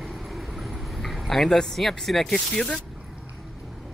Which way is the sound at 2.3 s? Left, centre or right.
Centre.